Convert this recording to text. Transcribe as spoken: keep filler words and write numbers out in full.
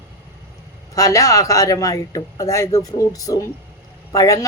ഫല ആഹാരമായിട്ടും, അതായത് ഫ്രൂട്ട്സും പഴങ്ങളും.